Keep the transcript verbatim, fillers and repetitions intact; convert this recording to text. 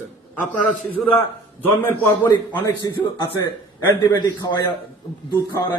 আপনারা শিশুরা জন্মের পরপরই অনেক শিশু আছে অ্যান্টিবায়োটিক খাওয়াইয়া দুধ খাওয়ার।